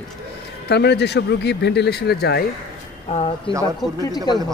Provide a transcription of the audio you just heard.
তার মানে যেসব রোগী ভেন্টিলেশনে যায় কিংবা খুব ক্রিটিক্যাল।